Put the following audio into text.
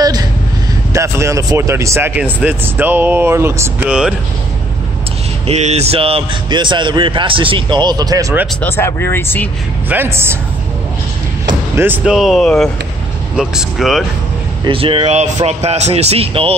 Definitely under 430 seconds. This door looks good. Is the other side of the rear passenger seat. No holes, no tears or rips. Does have rear AC vents. This door looks good. Here's your front passenger seat. No.